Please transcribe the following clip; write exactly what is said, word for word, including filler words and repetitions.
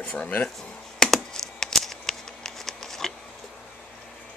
For a minute.